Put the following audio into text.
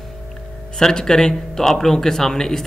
search करें तो आप लोगों के सामने इस